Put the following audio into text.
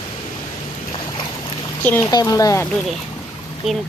กินเต็มเลยอ่ะ ดูดิ กิน